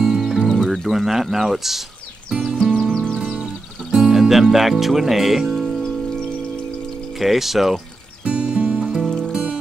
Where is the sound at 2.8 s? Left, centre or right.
Centre.